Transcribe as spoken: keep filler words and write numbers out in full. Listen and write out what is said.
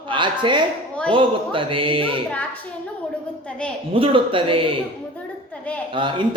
ಆಚೆ ಹೋಗುತ್ತದೆ. ಇದು ದ್ರಾಕ್ಷಿಯನ್ನು ಮುಡುಗುತ್ತದೆ. ಮುದುಡುತ್ತದೆ. ಮುದುಡುತ್ತದೆ. ಆ, ಇಂಥ.